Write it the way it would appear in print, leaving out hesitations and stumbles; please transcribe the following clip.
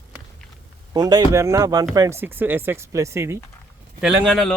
Hyundai Verna 1.6 SX plus ఇది. తెలంగాణలో.